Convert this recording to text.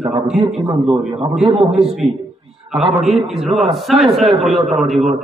هغه به ډېر ایماندار وي، هغه به ډېر مخلص وي، هغه به ډېر زړه والا سوی سوی پر یو پروردګار.